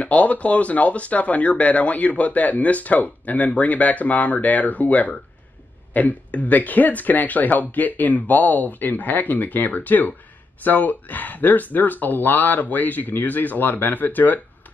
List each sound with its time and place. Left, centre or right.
0.0 s speech: left